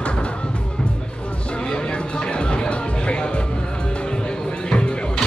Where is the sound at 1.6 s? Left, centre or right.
Left.